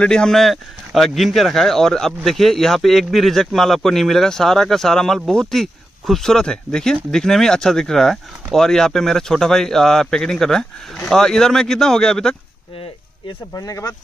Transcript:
Already हमने गिन के रखा है। और अब देखिए यहाँ पे एक भी रिजेक्ट माल आपको नहीं मिलेगा, सारा का सारा माल बहुत ही खूबसूरत है। देखिए दिखने में अच्छा दिख रहा है। और यहाँ पे मेरा छोटा भाई पैकेटिंग कर रहा है। इधर में कितना हो गया अभी तक? ये सब भरने के बाद?